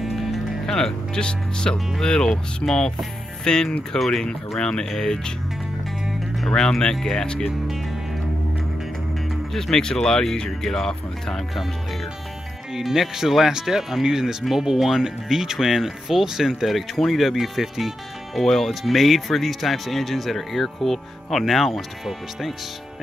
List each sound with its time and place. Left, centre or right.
0.0 s music: centre
0.7 s speech: centre
2.6 s speech: left
3.4 s speech: centre
6.4 s speech: centre
9.5 s speech: centre
12.7 s speech: centre
18.4 s speech: centre